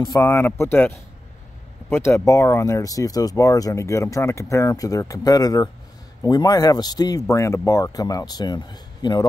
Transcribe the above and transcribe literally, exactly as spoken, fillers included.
Fine. I put that I put that bar on there to see if those bars are any good. I'm trying to compare them to their competitor, and we might have a Steve brand of bar come out soon. You know, it